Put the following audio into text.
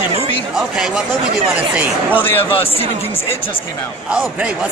A movie. Okay, what movie do you want to see? Well, they have Stephen King's It just came out. Oh, great. What's